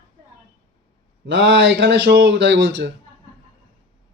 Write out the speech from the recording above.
না, এখানে শো, তাই বলছে।